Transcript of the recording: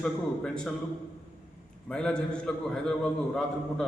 పెన్షన్లు, మహిళా జర్నలిస్టులకు హైదరాబాద్లో రాత్రిపూట.